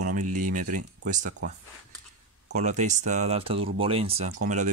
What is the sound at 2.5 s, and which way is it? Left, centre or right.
Speech, right.